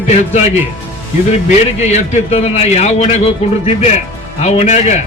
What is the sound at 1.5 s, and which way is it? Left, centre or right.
Speech, left.